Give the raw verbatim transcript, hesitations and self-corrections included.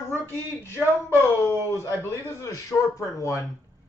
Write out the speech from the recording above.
Rookie Jumbos. I believe this is a short print one.